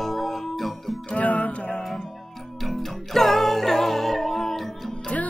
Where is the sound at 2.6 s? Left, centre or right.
Centre.